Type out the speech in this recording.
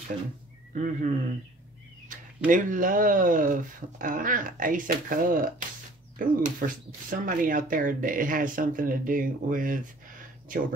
New love. Ace of Cups. Ooh, for somebody out there that has something to do with children.